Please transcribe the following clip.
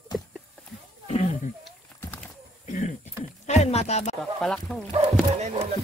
Ayun, mataba. Palak ho.